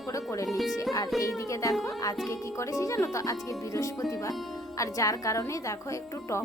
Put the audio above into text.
করে করে নিচ্ছি। আর এইদিকে দেখো আজকে কি করেছি জানো তো, আজকে বৃহস্পতিবার, আর যার কারণে দেখো একটু টক।